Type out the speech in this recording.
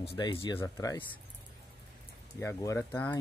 Uns 10 dias atrás. E agora tá